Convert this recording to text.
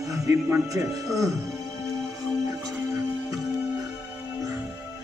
Nimmt man fest.